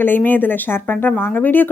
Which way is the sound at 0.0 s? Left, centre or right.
Left.